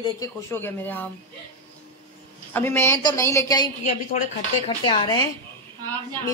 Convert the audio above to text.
देख के खुश हो गया मेरे आम। अभी मैं तो नहीं लेके आई क्योंकि अभी थोड़े खट्टे खट्टे आ रहे हैं।